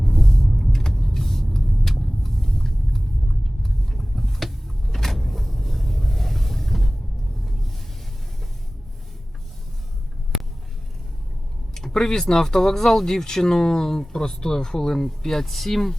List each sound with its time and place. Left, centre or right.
0.0 s vehicle: centre
5.1 s vehicle: centre
11.9 s speech: centre